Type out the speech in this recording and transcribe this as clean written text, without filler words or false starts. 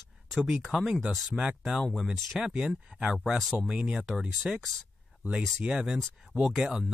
To becoming the SmackDown Women's Champion at WrestleMania 36, Lacey Evans will get another.